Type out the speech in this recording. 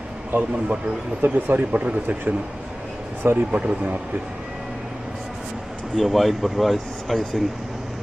Almond butter, मतलब ये सारी बटर का सेक्शन है, सारी बटर हैं आपके। ये white butter icing.